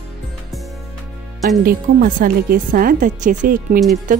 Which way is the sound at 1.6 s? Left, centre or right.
Right.